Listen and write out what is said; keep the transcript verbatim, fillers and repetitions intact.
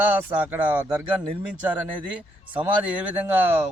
అక్కడ దర్గా నిర్మించారనేది, సమాధి ఏ విధంగా.